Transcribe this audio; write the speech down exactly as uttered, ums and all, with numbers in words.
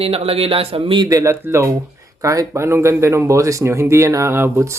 Nakalagay lang sa middle at low, kahit pa anong ganda ng boses nyo, hindi yan aabot.